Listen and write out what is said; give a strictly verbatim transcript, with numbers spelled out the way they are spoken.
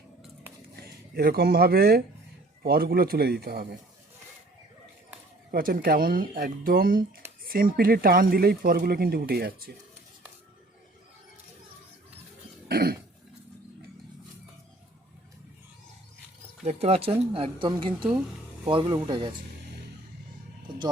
এরকমভাবে পরগুলো তুলে দিতে হবে। পাচ্ছেন কেমন একদম সিম্পলি টান দিলেই পরগুলো কিন্তু উঠে যাচ্ছে। দেখতে পাচ্ছেন একদম কিন্তু পরগুলো উঠে গেছে। তো।